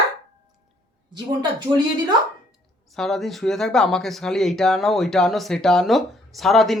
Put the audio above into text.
জীবনটা জ্বলিয়ে দিল। সারাদিন শুয়ে থাকবে, আমাকে খালি এইটা আনো ওইটা আনো সেটা আনো, সারাদিন।